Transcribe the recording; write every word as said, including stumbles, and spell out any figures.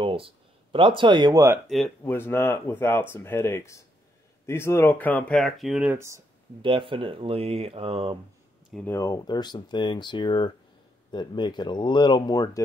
Goals. But I'll tell you what, it was not without some headaches. These little compact units definitely, um, you know, there's some things here that make it a little more difficult.